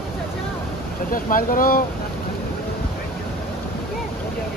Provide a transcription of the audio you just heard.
चाचा स्माइल करो।